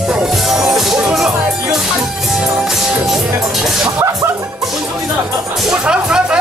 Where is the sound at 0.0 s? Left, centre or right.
Centre.